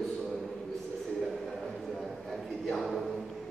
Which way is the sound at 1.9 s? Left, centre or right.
Centre.